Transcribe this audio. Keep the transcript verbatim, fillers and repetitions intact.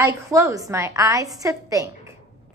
I closed my eyes to think.